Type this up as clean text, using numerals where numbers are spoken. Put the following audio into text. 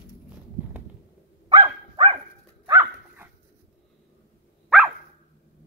(no speech)